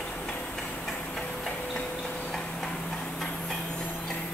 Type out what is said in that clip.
(no speech)